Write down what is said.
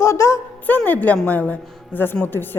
Вода — це не для мене, засмутився.